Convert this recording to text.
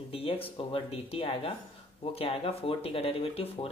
dx over dt आएगा, वो क्या आएगा, 4t का डेरिवेटिव 4।